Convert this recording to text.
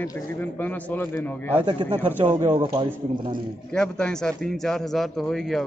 तकरीबन 15-16 दिन हो गए। आज तक कितना खर्चा हो गया होगा फायर स्प्रिंग बनाने में? क्या बताएं सर, 3-4 हज़ार तो हो ही गया।